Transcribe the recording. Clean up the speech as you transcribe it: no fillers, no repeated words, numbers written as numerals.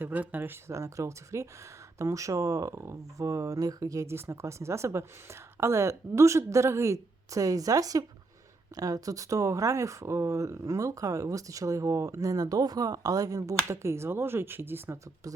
Бренд нарешті стане cruelty free, тому що в них є дійсно класні засоби. Але дуже дорогий цей засіб. Тут 100 грамів милка, вистачило його ненадовго, але він був такий зволожуючий, дійсно тут.